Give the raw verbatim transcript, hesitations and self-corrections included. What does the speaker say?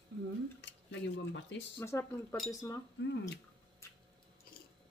Mm. Lagyan mo bang patis? Masarap ng patis mo. Mm.